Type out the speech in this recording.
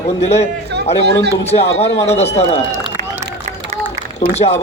दाखवून दिले आणि म्हणून तुमचे आभार मानत असताना तुमचे आभार.